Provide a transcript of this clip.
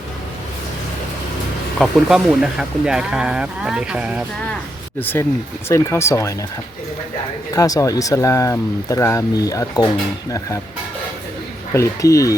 ขอบคุณข้อมูลนะครับ คุณยายครับสวัสดีครับ ค่ะ คือเส้นข้าวซอยนะครับ ข้าวซอยอิสลามตรามีอากงนะครับ ผลิตที่